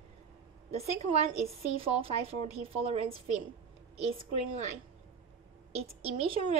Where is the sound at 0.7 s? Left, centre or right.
Right.